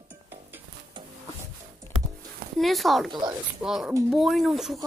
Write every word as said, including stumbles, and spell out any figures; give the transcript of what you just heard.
Neyse arkadaşlar, boynum çok